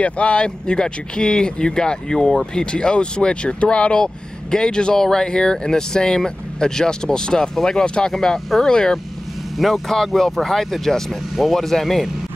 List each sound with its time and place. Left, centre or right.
0.0 s speech: left; by 12.1 s centre